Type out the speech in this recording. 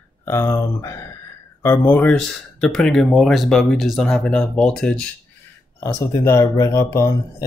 Our motors, they're pretty good motors, but we just don't have enough voltage. Something that I read up on.